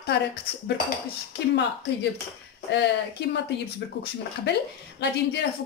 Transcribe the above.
طريقه بركوكش كما طيبت بركوكش من قبل. غادي نديرها.